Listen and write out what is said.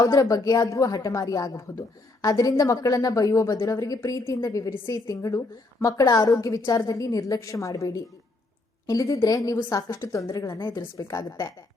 ಯಾವುದರ ಬಗ್ಗೆ ಆದರೂ ಹಠಮಾರಿ ಆಗಬಹುದು. ಅದರಿಂದ ಮಕ್ಕಳನ್ನ ಬೈಯುವ ಬದಲು ಅವರಿಗೆ ಪ್ರೀತಿಯಿಂದ ವಿವರಿಸಿ. ಈ ತಿಂಗಳು ಮಕ್ಕಳ ಆರೋಗ್ಯ ವಿಚಾರದಲ್ಲಿ ನಿರ್ಲಕ್ಷ್ಯ ಮಾಡಬೇಡಿ. ಇಲ್ಲದಿದ್ರೆ ನೀವು ಸಾಕಷ್ಟು ತೊಂದರೆಗಳನ್ನ ಎದುರಿಸಬೇಕಾಗುತ್ತೆ.